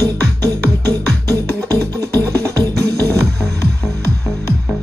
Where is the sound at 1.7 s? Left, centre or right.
Right.